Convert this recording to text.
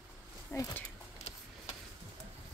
Right.